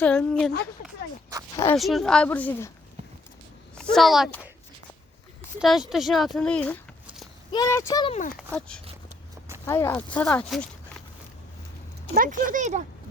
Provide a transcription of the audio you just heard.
Gelin. Ha şurada, ay burasıydı. Salak. Bir tane şu taşın altındaydı. Gel açalım mı? Aç. Hayır, zaten açmıştık. Bak şuradaydı.